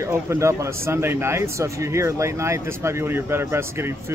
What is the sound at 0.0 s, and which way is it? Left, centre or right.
Speech, right.